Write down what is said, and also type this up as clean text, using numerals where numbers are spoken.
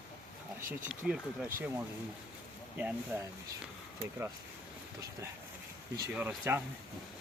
А ще четвірку треба, ще може. Ні, не треба більше. Це якраз то, що треба. Більше його розтягне.